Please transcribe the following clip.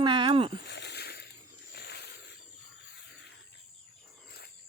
น้ำ